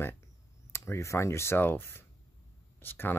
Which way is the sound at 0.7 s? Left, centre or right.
Left.